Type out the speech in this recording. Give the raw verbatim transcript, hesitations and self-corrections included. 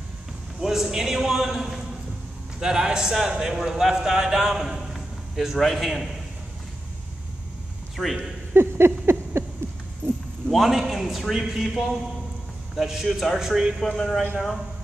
Was anyone that I said they were left eye dominant is right-handed? Three. One in three people that shoots archery equipment right now.